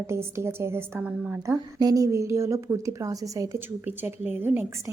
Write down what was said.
టేస్టీగా చేసేస్తామన్నమాట. నేను ఈ వీడియోలో పూర్తి ప్రాసెస్ అయితే చూపించట్లేదు. నెక్స్ట్.